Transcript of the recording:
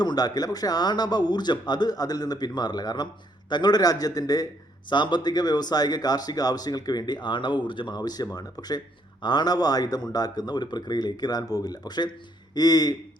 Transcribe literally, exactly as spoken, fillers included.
ഉണ്ടാക്കില്ല. പക്ഷേ ആണവ ഊർജം അത് അതിൽ നിന്ന് പിന്മാറില്ല. കാരണം തങ്ങളുടെ രാജ്യത്തിന്റെ സാമ്പത്തിക, വ്യവസായിക, കാർഷിക ആവശ്യങ്ങൾക്ക് വേണ്ടി ആണവ ഊർജം ആവശ്യമാണ്. പക്ഷേ ആണവ ആയുധം ഉണ്ടാക്കുന്ന ഒരു പ്രക്രിയയിലേക്ക് ഇറാൻ പോകില്ല. പക്ഷേ ഈ